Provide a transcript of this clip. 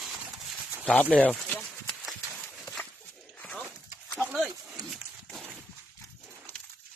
ครับแล้ว ชกเลย.